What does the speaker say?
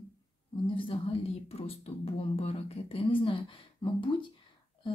Вони взагалі просто бомба, ракета. Я не знаю, мабуть,